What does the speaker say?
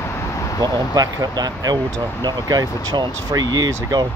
But I'm back at that Elder that I gave a chance 3 years ago.